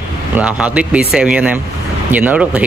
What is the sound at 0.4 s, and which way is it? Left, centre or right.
Speech, centre.